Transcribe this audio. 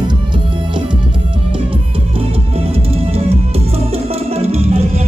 (no speech)